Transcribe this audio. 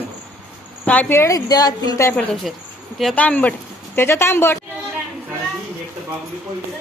Typhoid द्या typhoid औषध. त्याच्यात आंबट, त्याच्यात आंबट.